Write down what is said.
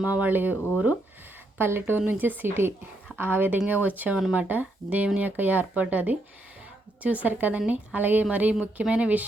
వాళ్ళ ఊరు పల్లెటూరు నుంచి సిటీ ఆ విధంగా వచ్చామన్నమాట. దేవుని యొక్క ఏర్పాటు అది చూసారు కదండి. అలాగే మరీ ముఖ్యమైన విషయం.